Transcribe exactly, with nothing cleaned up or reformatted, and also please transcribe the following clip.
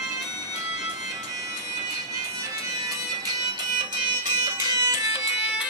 (no speech)